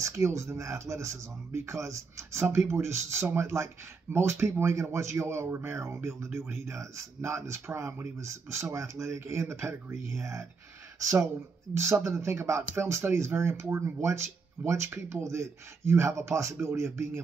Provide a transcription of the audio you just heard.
Skills than the athleticism, because some people are just so much like most people ain't going to watch Yoel Romero and be able to do what he does. Not in his prime when he was so athletic and the pedigree he had. So something to think about. Film study is very important. Watch people that you have a possibility of being able